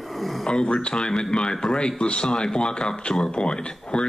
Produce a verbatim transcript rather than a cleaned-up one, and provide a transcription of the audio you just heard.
Over time it might break the sidewalk up to a point where